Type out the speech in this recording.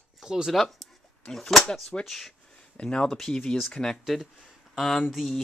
Close it up and flip that switch, and now the PV is connected. On the